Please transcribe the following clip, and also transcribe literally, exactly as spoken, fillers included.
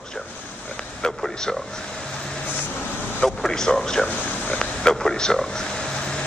Jim. No pretty songs. No pretty songs, Jim. No pretty songs.